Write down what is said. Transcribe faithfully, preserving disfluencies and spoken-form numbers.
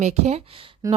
মেখে।